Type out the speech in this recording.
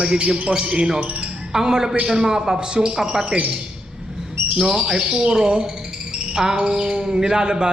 Magiging post-ino. Ang malupit ng mga paps, yung kapatid, no, ay puro ang nilalabas.